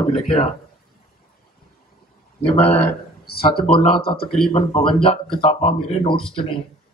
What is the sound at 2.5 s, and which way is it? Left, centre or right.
Speech, left.